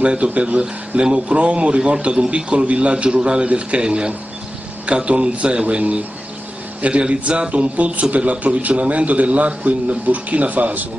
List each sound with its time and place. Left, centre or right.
0.0 s a man's voice: right